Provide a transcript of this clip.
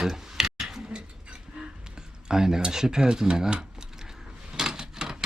아니, 내가 실패해도 내가.